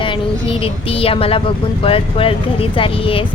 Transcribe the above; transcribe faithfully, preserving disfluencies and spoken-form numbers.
आणि ही रिद्धी आम्हाला बघून पळत पळत घरी चालली आहे.